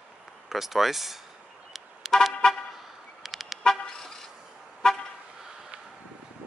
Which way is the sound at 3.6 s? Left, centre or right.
Centre.